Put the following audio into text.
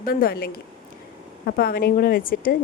നിർബന്ധം അല്ലെങ്കിൽ. അപ്പോൾ അവനെയും കൂടെ വെച്ചിട്ട്.